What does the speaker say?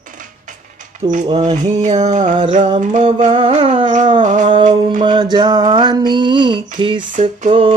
તું અહીંયા રમવા મજાની ખિસકો.